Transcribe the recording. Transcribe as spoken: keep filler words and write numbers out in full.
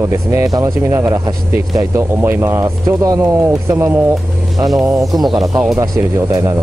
をですね、楽しみながら走っていきたいと思います。ちょうどあのお日様もあの雲から顔を出している状態なの。